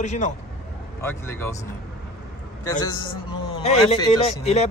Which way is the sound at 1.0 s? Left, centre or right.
Centre.